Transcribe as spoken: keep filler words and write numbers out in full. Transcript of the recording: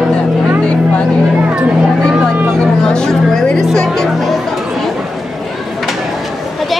Aren't they funny? Aren't they like a little mushroom? Wait, wait a second.